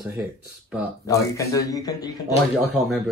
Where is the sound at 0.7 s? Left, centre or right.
Centre.